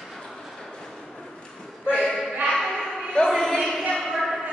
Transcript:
Break. Back into the wheels and make it work.